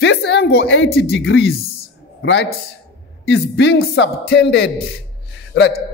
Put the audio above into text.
This angle 80 degrees, right, is being subtended, right?